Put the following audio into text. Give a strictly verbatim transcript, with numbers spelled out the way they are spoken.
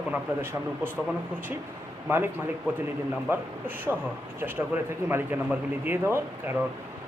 এখন আপনাদের সামনে উপস্থাপনা করছি মালিক মালিক প্রতিনিধির নাম্বার সহ। চেষ্টা করে থাকি মালিকের নাম্বারগুলি দিয়ে দেওয়ার, কারণ।